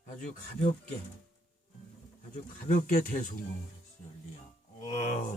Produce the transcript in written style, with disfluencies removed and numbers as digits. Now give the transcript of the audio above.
아주 가볍게, 아주 가볍게 대성공을 했어요, 리아. 오.